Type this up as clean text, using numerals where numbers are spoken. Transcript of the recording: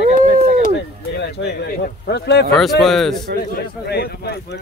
First place. First place.